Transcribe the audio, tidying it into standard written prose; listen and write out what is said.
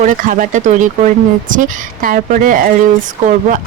করে খাবারটা তৈরি করে নিচ্ছি, তারপরে রিলস করব।